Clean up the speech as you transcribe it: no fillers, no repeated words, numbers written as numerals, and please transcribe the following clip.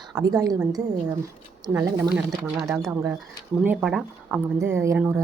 Abigail வந்து நல்ல விதமாக நடந்துக்குவாங்க. அதாவது அவங்க முன்னேற்பாடாக அவங்க வந்து 200.